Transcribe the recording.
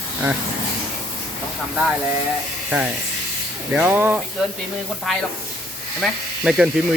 อ่ะ ต้องทำได้แหละ ใช่ เดี๋ยว ไม่เกินฝีมือคนไทยหรอกใช่ไหม ไม่เกินฝีมือ